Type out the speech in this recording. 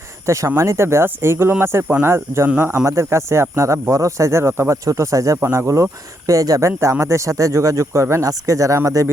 তো সম্মানিত ব্যাস, এইগুলো মাছের পোনার জন্য আমাদের কাছে আপনারা বড় সাইজের অথবা ছোট সাইজের পোনাগুলো পেয়ে যাবেন। তা আমাদের সাথে যোগাযোগ করবেন। আজকে যারা আমাদের